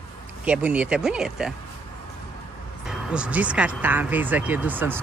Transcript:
Que é bonita, é bonita. Os descartáveis aqui do Santos.